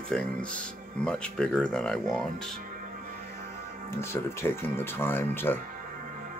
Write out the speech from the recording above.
Things much bigger than I want, instead of taking the time to